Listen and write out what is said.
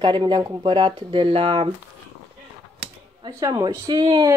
Care mi le-am cumpărat de la... Așa, mă, și